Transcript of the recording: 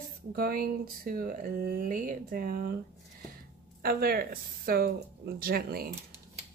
Going to lay it down ever so gently.